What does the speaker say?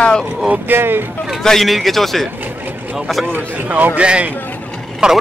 Okay. That's how you need to get your shit. No bullshit. On game. Hold on.